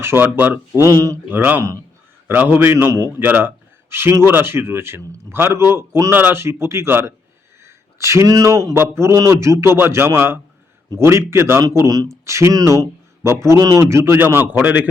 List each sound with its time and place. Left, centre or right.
0.0 s a man's voice: right
0.8 s speech: right
1.3 s a man's voice: right
11.9 s speech: right
12.2 s speech: right
13.6 s speech: right
13.9 s a man's voice: right